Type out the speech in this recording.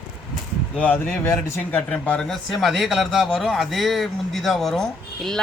இதோ அதுலேயே வேறு டிசைன் காட்டுறேன் பாருங்கள். சேம் அதே கலர் தான் வரும், அதே முந்தி தான் வரும். எல்லா.